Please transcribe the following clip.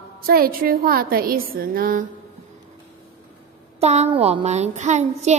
这一句话的意思呢，当我们看见。